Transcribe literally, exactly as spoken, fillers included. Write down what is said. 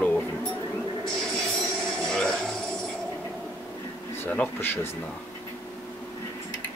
Ofen. Ist ja noch beschissener.